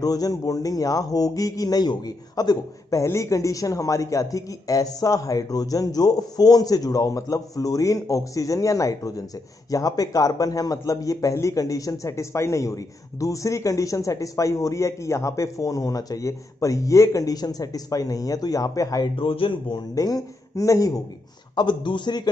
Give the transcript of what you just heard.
Hydrogen bonding यहां होगी कि नहीं होगी। अब देखो पहली कंडीशन हमारी क्या थी कि ऐसा हाइड्रोजन जो फोन से जुड़ा हो, मतलब फ्लोरीन, ऑक्सीजन या नाइट्रोजन से। यहां पे कार्बन है, मतलब ये पहली कंडीशन सेटिस्फाई नहीं हो रही। दूसरी कंडीशन सेटिस्फाई हो रही है कि यहां पे फोन होना चाहिए, पर ये कंडीशन सेटिस्फाई नहीं है, तो यहां पे हाइड्रोजन बॉन्डिंग नहीं होगी। अब दूसरी